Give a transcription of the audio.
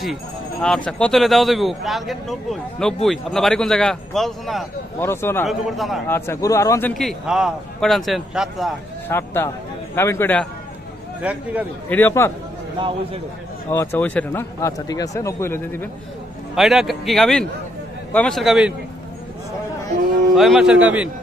আচ্ছা, কত হলে দেওয়া যাইব? 90। আপনার বাড়ি কোন জায়গা? বড়সোনা। আচ্ছা, গরু আরো আনছেন কি? হ্যাঁ। কয়টা আনছেন? 7টা। গাভিন কয়টা? এটি আপনার? না, ওই সাইডে। ও আচ্ছা, ওই সাইডে না। আচ্ছা ঠিক আছে, 90 হলে দিয়ে দিবেন। ভাইটা কি গাভিন? কয় মাসের গাভিন? 6 মাসের গাভিন।